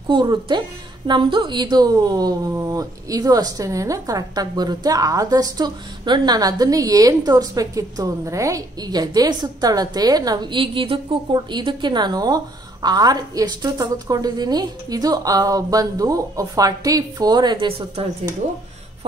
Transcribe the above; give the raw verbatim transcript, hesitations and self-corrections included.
ಕೂರುತ್ತೆ ನಮ್ಮದು. ಇದು ಇದು ಅಷ್ಟೇನೆ ಕರೆಕ್ಟಾಗಿ ಬರುತ್ತೆ. ಆದಷ್ಟು ನೋಡಿ, ನಾನು ಅದನ್ನೇ ಏನು ತೋರಿಸ್ಬೇಕಿತ್ತು ಅಂದರೆ, ಎದೆ ಸುತ್ತಳತೆ ನಾವು ಈಗ ಇದಕ್ಕೂ ಕೂಡ ಇದಕ್ಕೆ ನಾನು ಆರ್ ಎಷ್ಟು ತೆಗೆದುಕೊಂಡಿದ್ದೀನಿ, ಇದು ಬಂದು ಫಾರ್ಟಿ ಫೋರ್ ಎದೆ ಸುತ್ತಳತೆ ಇದು.